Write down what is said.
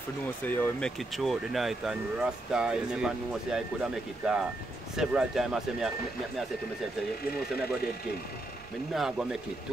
Fi know seh, yo, mek it throughout di night and Rasta, I never know seh I coulda mek it, 'cause several times I seh, mi a seh to myself, seh, yuh know seh mi a go dead, King. Mi nah go mek it.